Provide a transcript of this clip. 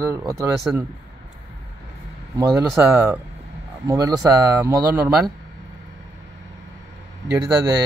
Otra vez en moverlos a modo normal. Y ahorita de